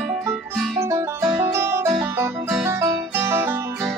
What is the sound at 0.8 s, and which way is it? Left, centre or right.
Music, right.